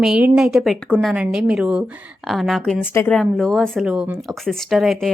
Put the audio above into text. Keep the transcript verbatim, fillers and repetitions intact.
మెయిడ్ని అయితే పెట్టుకున్నానండి. మీరు నాకు ఇన్స్టాగ్రామ్లో అసలు ఒక సిస్టర్ అయితే.